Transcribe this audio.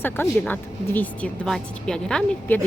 Комбінат 225 грамів.